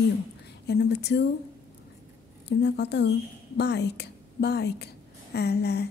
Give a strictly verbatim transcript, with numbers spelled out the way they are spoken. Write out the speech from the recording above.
And number two, chúng ta có từ bike, bike à, là.